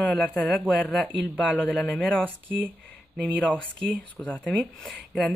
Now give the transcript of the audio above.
L'arte della guerra, Il ballo della Nemirovsky, scusatemi, Grande.